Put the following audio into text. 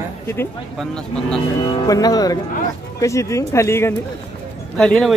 किती? 50 50. 50,000 का? कशी ती? खाली का खाली ना?